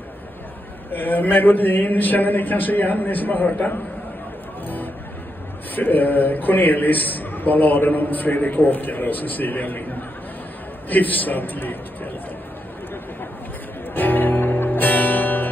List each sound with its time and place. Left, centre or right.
0.9 s a man's voice: left
5.8 s a man's voice: left
13.9 s music: left